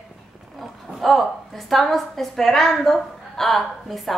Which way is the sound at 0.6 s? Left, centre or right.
Centre.